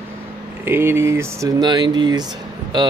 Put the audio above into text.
80s to 90s.